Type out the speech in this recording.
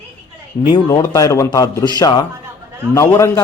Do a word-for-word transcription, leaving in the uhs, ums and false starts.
ನೀವು ನೋಡ್ತಾ ಇರುವಂತಹ ದೃಶ್ಯ ನವರಂಗ.